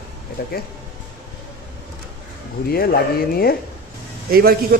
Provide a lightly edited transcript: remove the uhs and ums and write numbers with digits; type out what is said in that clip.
এটাকে ঘুরিয়ে লাগিয়ে নিয়ে এইবার কি করতে